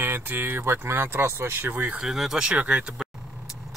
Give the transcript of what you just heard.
Это, ебать, мы на трассу вообще выехали. Ну это вообще какая-то, блядь.